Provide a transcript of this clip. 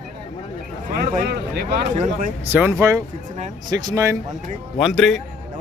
75 75 69 13.